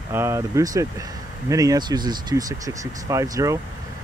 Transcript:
The Bucet Mini S uses 266650.